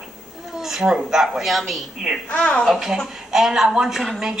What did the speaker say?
Through that way. Yummy. Yes. Oh. Okay. And I want you to make